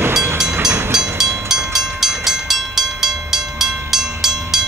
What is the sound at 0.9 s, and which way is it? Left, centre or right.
Train, centre.